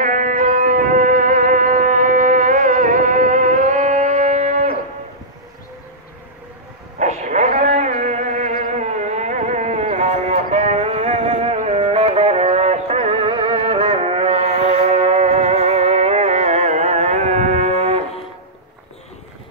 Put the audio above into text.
أشهد أن محمدا رسول الله.